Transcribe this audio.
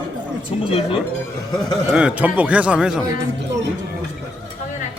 전복 네, 전복 해삼.